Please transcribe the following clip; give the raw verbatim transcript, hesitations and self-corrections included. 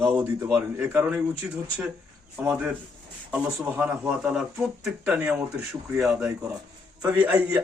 নাও দিতে পারেন। এ কারণে উচিত হচ্ছে আমাদের আল্লাহ সুবহানাহু ওয়া তাআলার প্রত্যেকটা নিয়ামতের শুকরিয়া আদায় করা। ফাবি আইয়ি।